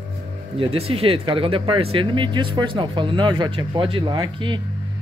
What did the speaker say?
E é desse jeito, cara. Quando é parceiro, não me diz esforço não. Eu falo, não, Jotinha, pode ir lá que.